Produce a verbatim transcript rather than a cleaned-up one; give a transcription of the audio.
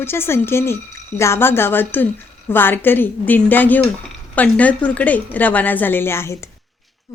च्या संख्येने गावागावातून वारकरी दिंड्या घेऊन पंढरपूरकडे रवाना झालेले आहेत.